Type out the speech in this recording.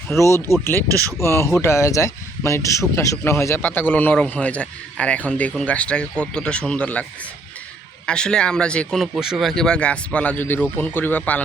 রোদ উঠলে একটু হুটা হয়ে যায়, মানে একটু শুকনা শুকনা হয়ে যায়, পাতাগুলো নরম হয়ে যায়। আর এখন দেখুন গাছটাকে কতটা সুন্দর লাগছে। আসলে আমরা যে কোনো পশু পাখি বা গাছপালা যদি রোপণ করি বা পালন